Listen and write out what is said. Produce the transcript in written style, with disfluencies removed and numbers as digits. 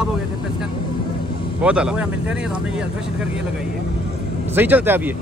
हो गए थे पिस्टन। बहुत आला। वो यहाँ मिलते नहीं, तो हमने ये अल्ट्रेशन करके ये लगाई है। सही चलता है अब ये?